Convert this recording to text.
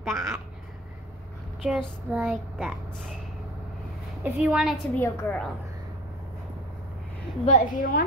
That. Just like that. If you want it to be a girl. But if you don't want